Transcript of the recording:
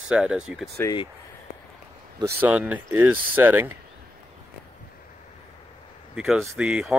Set, as you can see, the sun is setting because the